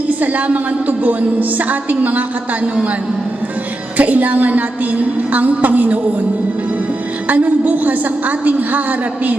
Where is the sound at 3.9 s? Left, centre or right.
Right.